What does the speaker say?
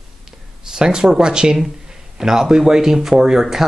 Thanks for watching, and I'll be waiting for your comments.